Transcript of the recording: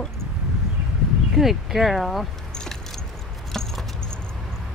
Good girl.